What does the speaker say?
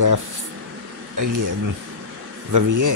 Again, the VA.